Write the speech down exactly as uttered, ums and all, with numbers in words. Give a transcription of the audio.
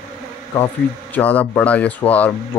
काफ़ी ज़्यादा बड़ा ये स्वार।